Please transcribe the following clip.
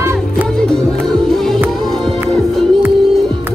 터지기 원해.